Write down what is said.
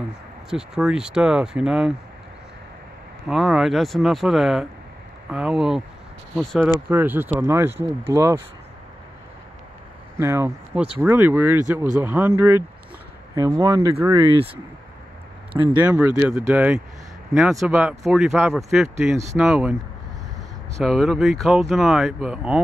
It's just pretty stuff, you know. All right, that's enough of that. What's that up there? It's just a nice little bluff. Now, what's really weird is it was 101 degrees in Denver the other day. Now it's about 45 or 50 and snowing. So it'll be cold tonight, but